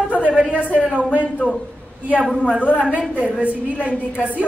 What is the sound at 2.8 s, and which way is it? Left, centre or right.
A man's voice, right.